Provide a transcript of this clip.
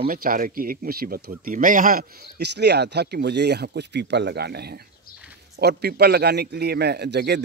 में चारे की एक मुसीबत होती है। मैं यहाँ इसलिए आया था कि मुझे यहाँ कुछ पीपल लगाने हैं और पीपल लगाने के लिए मैं जगह।